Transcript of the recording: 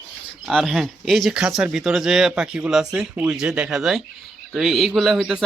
আর হ্যাঁ, এই যে খাঁচার ভিতরে যে পাখিগুলো আছে ওই যে দেখা যায়, তো এইগুলা হইতেছে।